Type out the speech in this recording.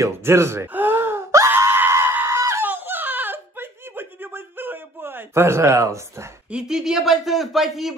Держи. Спасибо тебе большое, бать. Пожалуйста. И тебе большое спасибо.